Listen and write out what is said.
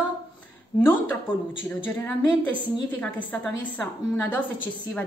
Non troppo lucido, generalmente significa che è stata messa una dose eccessiva.